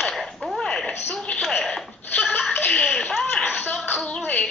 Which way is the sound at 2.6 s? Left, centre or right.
Centre.